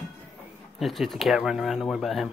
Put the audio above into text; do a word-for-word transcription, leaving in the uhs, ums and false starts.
It's just a cat running around, don't worry about him.